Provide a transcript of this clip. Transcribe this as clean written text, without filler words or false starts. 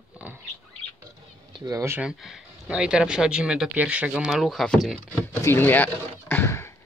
O, tak założyłem. No i teraz przechodzimy do pierwszego malucha w tym filmie.